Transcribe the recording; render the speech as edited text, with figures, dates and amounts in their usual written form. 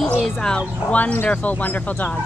He is a wonderful, wonderful dog.